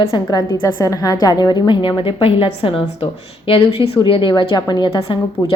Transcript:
संक्रांतीचा सण हा जानेवारी महिन्यामध्ये पहिलाच सण असतो. या दिवशी सूर्यदेवाची आपण यथासांग पूजा.